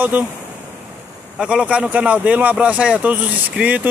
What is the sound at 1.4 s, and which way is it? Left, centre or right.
A man's voice, centre.